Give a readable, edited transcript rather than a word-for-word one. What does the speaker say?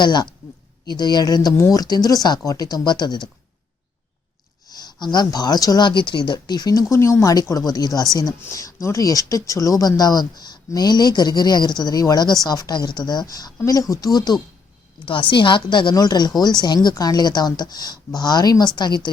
ಅಲ್ಲ, ಇದು 2ರಿಂದ 3 ತಿಂದರೂ ಸಾಕು, ಹೊಟ್ಟೆ ತುಂಬತ್ತದ ಇದಕ್ಕೆ. ಹಂಗಾಗಿ ಭಾಳ ಚಲೋ ಆಗಿತ್ತು ರೀ ಇದು. ಟಿಫಿನ್ಗೂ ನೀವು ಮಾಡಿ ಕೊಡ್ಬೋದು ಈ ದ್ವಾಸೆನ. ನೋಡಿರಿ ಎಷ್ಟು ಚಲೋ ಬಂದಾವ. ಮೇಲೆ ಗರಿ ಗರಿ ಆಗಿರ್ತದೆ ರೀ, ಒಳಗೆ ಸಾಫ್ಟ್ ಆಗಿರ್ತದೆ. ಆಮೇಲೆ ಹುತು ಹುತು ದ್ವಾಸೆ ಹಾಕಿದಾಗ ನೋಡ್ರಿ ಅಲ್ಲಿ ಹೋಲ್ಸ್ ಹೆಂಗೆ ಕಾಣ್ಲಿಕತ್ತಾವಂತ, ಭಾರಿ ಮಸ್ತಾಗಿತ್ತು.